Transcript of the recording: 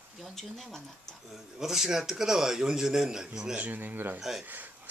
40年はなった。私がやってからは40年になりますね。 40年ぐらい。はい。